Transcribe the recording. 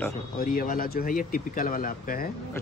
और ये वाला जो है ये टिपिकल वाला आपका है।